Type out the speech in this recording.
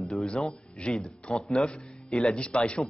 2 ans, Gide, 39, et la disparition.